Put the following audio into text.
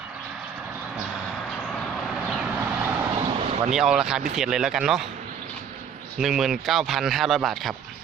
วันนี้เอาราคาพิเศษเลยแล้วกันเนาะ19,500 บาทครับ